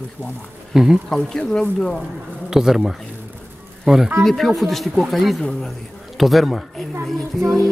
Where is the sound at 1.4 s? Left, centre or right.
Centre.